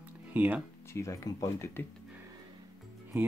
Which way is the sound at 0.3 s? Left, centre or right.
Right.